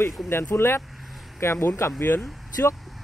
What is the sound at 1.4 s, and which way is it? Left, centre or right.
Speech, left.